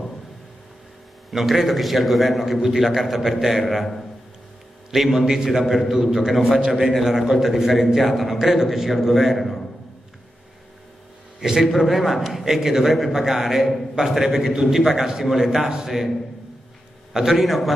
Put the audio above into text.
Non credo che sia il governo che butti la carta per terra, le immondizie dappertutto, che non faccia bene la raccolta differenziata, non credo che sia il governo. E se il problema è che dovrebbe pagare, basterebbe che tutti pagassimo le tasse. A Torino,